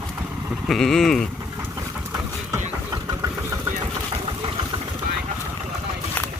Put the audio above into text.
อื้อหือ สบายครับตัวได้ดีเลย